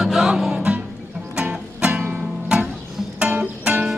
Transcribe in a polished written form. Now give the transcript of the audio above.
Додому.